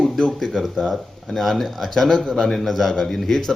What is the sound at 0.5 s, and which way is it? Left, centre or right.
Speech, centre.